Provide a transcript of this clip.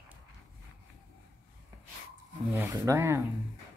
Nghe được đó.